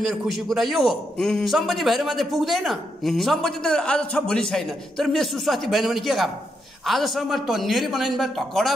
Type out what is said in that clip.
मेरो खुसी कुरा यो हो। सम्पत्ति भएर मात्रै पुग्दैन। सम्पत्ति त आज छ भोलि छैन, तर मेरो सुस्वास्थ्य भएन भने के काम? आजसम्म त नेरी बनाइनु भयो, कडा।